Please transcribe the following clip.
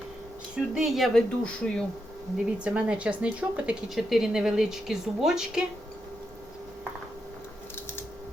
Сюди я видушую, дивіться, в мене часничок, такі 4 невеличкі зубочки.